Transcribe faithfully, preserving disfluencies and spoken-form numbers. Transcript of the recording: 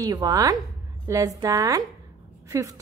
One less than fifty.